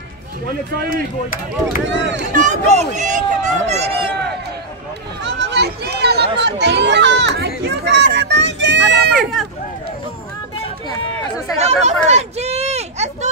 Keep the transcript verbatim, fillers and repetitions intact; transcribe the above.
One that's all you need, boys. Come on, Benji! Come on, baby! Come on, Benji! You got it, Benji! Yeah, I was gonna say, don't go Benji!